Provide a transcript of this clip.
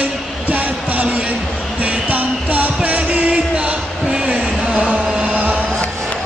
Ya está bien de tanta penita pena.